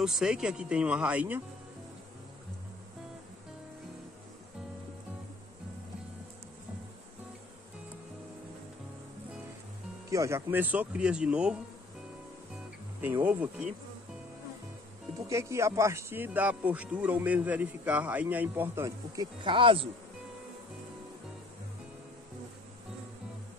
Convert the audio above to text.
Eu sei que aqui tem uma rainha. Aqui, ó, já começou crias de novo. Tem ovo aqui. E por que que a partir da postura ou mesmo verificar a rainha é importante? Porque caso